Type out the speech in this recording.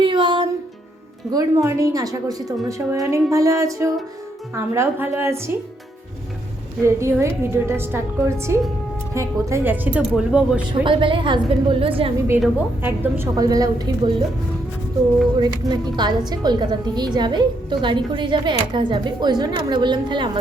Everyone, good morning. আশা করছি তোমরা সবাই অনেক ভালো আছো, আমরাও ভালো আছি। রেডি হয়ে ভিডিওটা স্টার্ট করছি। হ্যাঁ, কোথায় যাচ্ছি তো বলবো অবশ্যই। সকালবেলায় হাজব্যান্ড বললো যে আমি বেরোবো, একদম সকালবেলা উঠেই বললো। তো ওর একটু নাকি কাজ আছে, কলকাতার দিকেই যাবে, তো গাড়ি করেই যাবে, একা যাবে। ওই জন্য আমরা বললাম তাহলে।